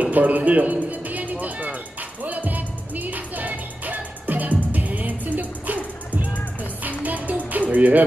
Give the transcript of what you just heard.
Part of the deal. There you have